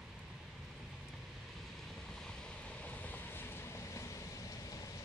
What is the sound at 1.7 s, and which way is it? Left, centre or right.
Vehicle, centre.